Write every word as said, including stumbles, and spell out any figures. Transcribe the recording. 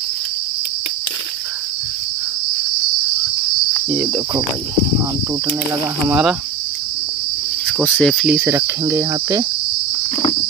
ये देखो भाई आम टूटने लगा हमारा। इसको सेफली से रखेंगे यहाँ पे।